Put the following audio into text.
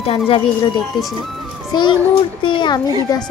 পাঞ্জাবি এগুলো দেখতেছিল। সেই মুহূর্তে আমি দিদার।